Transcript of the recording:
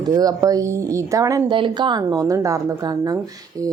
ഇത് അപ്പോൾ ഈ തവണ എന്തായാലും കാണണമെന്നുണ്ടായിരുന്നു. കാരണം.